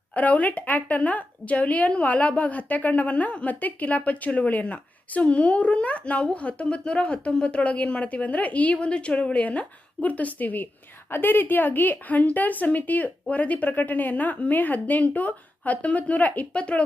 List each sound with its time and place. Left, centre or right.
0.1 s a woman's voice: left